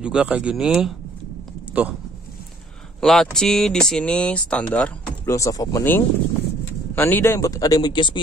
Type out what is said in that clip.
Juga kayak gini. Tuh. Laci di sini standar, belum soft opening. Nah, ini ada yang buat USB.